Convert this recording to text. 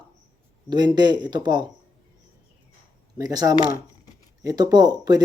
Duwende, ito po. May kasama. Ito po, pwede.